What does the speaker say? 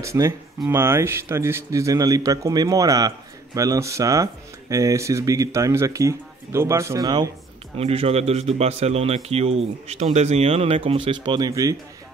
Né? Mas tá dizendo ali para comemorar. Vai lançar esses Big Times aqui do Barcelona, onde os jogadores do Barcelona aqui estão desenhando, né? Como vocês podem ver.